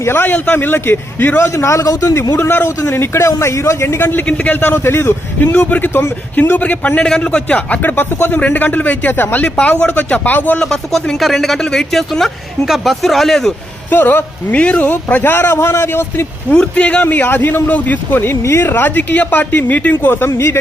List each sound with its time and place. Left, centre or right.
0.0 s a man's voice: left
2.3 s a man's voice: left
10.6 s speech: centre
13.9 s a man's voice: left
16.5 s a man's voice: centre; by 20.6 s left